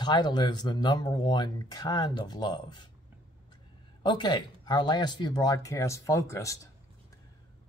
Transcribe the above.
Title is The Number One Kind of Love. Okay, our last few broadcasts focused